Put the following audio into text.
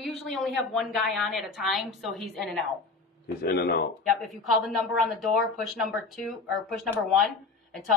We usually only have one guy on at a time, so he's in and out. He's in and out. Yep, if you call the number on the door, push number 2 or push number 1 and tell